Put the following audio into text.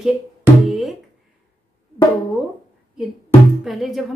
देखिए 1 2, ये पहले जब हम